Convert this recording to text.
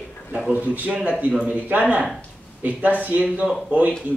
La construcción latinoamericana está siendo hoy